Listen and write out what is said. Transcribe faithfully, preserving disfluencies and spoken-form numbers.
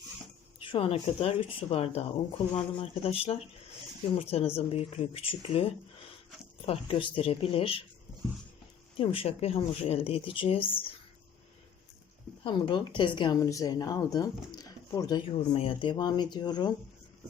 Şu ana kadar üç su bardağı un kullandım arkadaşlar. Yumurtanızın büyüklüğü küçüklüğü fark gösterebilir. Yumuşak bir hamur elde edeceğiz. Hamuru tezgahımın üzerine aldım. Burada yoğurmaya devam ediyorum.